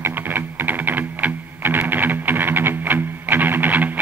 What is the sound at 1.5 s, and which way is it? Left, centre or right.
Music, right.